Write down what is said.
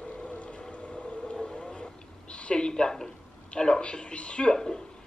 C'est hyper bon. Alors, je suis sûre.